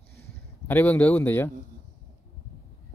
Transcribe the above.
Arè bâng daun ta' ya?